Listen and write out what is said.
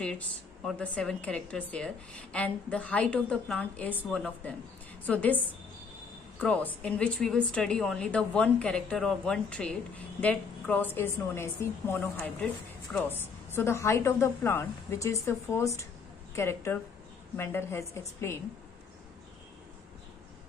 Traits or the seven characters there, and the height of the plant is one of them. So this cross in which we will study only the one character or one trait, that cross is known as the monohybrid cross. So the height of the plant, which is the first character Mendel has explained.